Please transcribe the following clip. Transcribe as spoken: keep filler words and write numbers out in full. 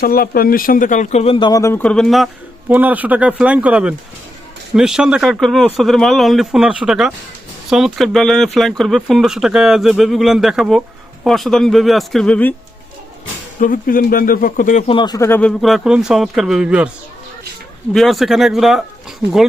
ইনশাল্লাহ আপনারা নিঃসন্দেহে কালেক্ট করবেন, দামাদামি করবেন না। পনেরোশো টাকায় ফ্লাইং করাবেন, নিঃসন্দেহে কালেক্ট করবেন ওস্তাদের মাল, অনলি পনেরোশো টাকা। চমৎকার ব্লাডলাইনে ফ্লাইং করবে পনেরোশো টাকায়। যে বেবিগুলো দেখাবো, অসাধারণ বেবি আজকের বেবি। রফিক পিজন ব্র্যান্ডের পক্ষ থেকে পনেরোশো টাকা বেবি ক্রয় করুন, চমৎকার বেবি। বিয়ার্স বিয়ার্স এখানে একজোড়া গোল্ড।